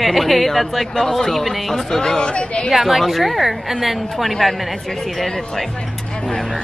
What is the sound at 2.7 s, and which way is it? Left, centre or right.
A woman's voice, centre.